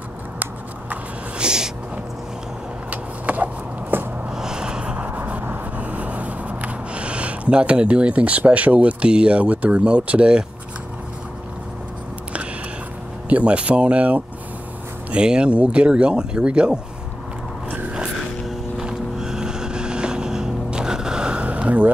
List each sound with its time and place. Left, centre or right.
1.4 s a sound: centre
2.9 s vehicle: right
3.9 s a sound: right
4.3 s vehicle: centre
13.3 s speech: right
18.5 s vehicle: centre; by 21.9 s right